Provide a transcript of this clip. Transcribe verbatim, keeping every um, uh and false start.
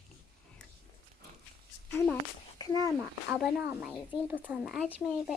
Hemen kanalıma abone olmayı, zil butonunu açmayı ve